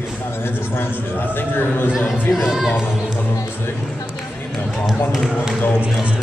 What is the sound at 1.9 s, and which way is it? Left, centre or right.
Speech, centre.